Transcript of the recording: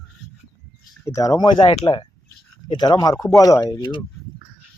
એ ધરમમાં જાય એટલે એ ધરમ હરખું બોધો એ રહ્યું.